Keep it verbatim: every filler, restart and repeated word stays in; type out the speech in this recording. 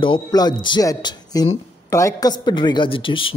Doppler jet in tricuspid regurgitation.